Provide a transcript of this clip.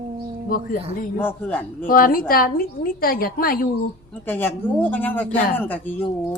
บ่เคลื่อนเลยเนาะ บ่เคลื่อน เพราะว่ามีแต่อยากมาอยู่ มันก็อยากอยู่ ก็ยังว่าเสียเงินก็สิอยู่